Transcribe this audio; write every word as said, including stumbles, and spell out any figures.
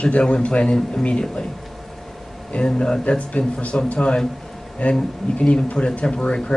Your dental implant in immediately. And uh, that's been for some time. And you can even put a temporary crown.